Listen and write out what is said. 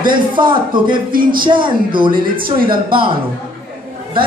Del fatto che vincendo le elezioni d'Albano.